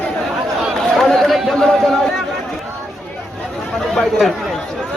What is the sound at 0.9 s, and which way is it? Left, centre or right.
Chatter, centre.